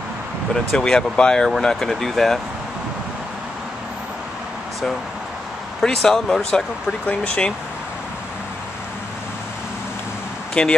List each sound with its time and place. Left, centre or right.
0.7 s speech: centre
5.8 s speech: centre
7.1 s speech: left
10.5 s speech: centre